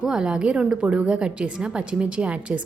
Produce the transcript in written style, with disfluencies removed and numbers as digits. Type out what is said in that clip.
అలాగే 2 పొడవుగా కట్ చేసిన పచ్చిమిర్చి యాడ్.